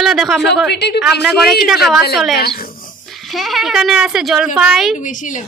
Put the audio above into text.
দেখো, আমরা ঘরে কিতা খাওয়া চলে। এখানে আছে জলপাই।